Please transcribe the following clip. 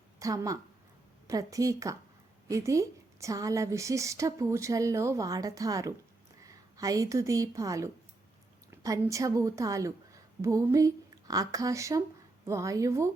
తమ ప్రతీక. ఇది చాలా విశిష్ట పూజల్లో వాడతారు. 5 దీపాలు పంచభూతాలు: భూమి, ఆకాశం, వాయువు.